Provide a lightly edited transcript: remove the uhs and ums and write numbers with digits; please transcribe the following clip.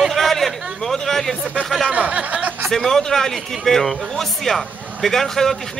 ריאלי, מאוד ריאלי, אני אספר לך למה. זה מאוד ריאלי, כי ברוסיה, בגן חיות.